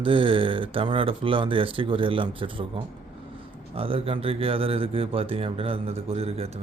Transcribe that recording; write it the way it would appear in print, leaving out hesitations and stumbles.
வந்து தமிழ்நாடு ஃபுல்லாக வந்து எஸ்டி கொரியரில் அனுப்பிச்சிட்ருக்கோம். அதர் கண்ட்ரிக்கு அதர் இதுக்கு பார்த்தீங்க அப்படின்னா அந்த கொரியருக்கு ஏற்ற.